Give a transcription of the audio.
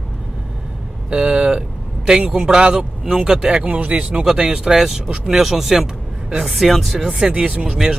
Tenho comprado, nunca, é como vos disse, nunca tenho stress, os pneus são sempre recentes, recentíssimos mesmo.